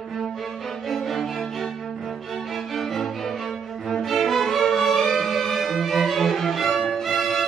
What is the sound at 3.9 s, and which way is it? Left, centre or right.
Cello, centre.